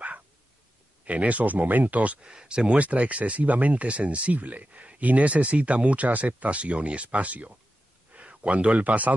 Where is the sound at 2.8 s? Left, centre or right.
Right.